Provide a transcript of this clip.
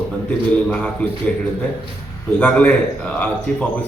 ತಂತಿ ಬೇಲಿಯನ್ನು ಹಾಕಲಿಕ್ಕೆ ಹೇಳಿದ್ದೆ. ಸೊ ಈಗಾಗಲೇ ಆ ಚೀಫ್ ಆಫೀಸರ್.